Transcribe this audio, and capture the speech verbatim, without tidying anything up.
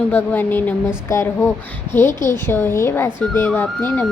ભગવાનને નમસ્કાર હો. હે કેશવ, હે વાસુદેવ, આપને.